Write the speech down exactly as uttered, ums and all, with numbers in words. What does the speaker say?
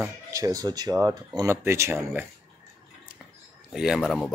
छः सौ छियाठ उनतीस छियानवे, ये हमारा मोबाइल।